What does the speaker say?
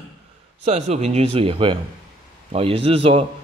算术平均数也会哦，也就是说。